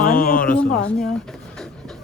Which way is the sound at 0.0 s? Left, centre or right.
Left.